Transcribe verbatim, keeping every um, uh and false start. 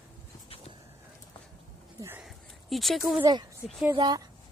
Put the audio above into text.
You check over there. Secure that.